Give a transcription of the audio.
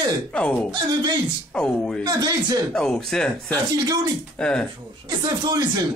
أو. أنا بيت. أو. ما بيت. أو سير سير. عرفتي لقاوني. يصيفطوني.